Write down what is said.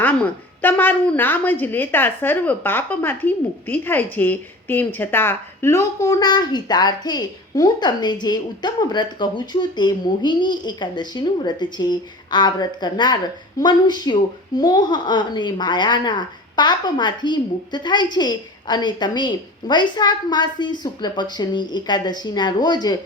આમ તમારું નામ જ લેતા સર્વ પાપમાંથી મુક્તિ થાય છે. તેમ છતાં લોકોના હિતાર્થે હું તમને જે ઉત્તમ વ્રત કહું છું તે મોહિની એકાદશીનું વ્રત છે. આ વ્રત કરનાર મનુષ્યો મોહ અને માયાના પાપમાંથી મુક્ત થાય છે અને તમે વૈશાખ માસની શુક્લ પક્ષની એકાદશીના રોજ.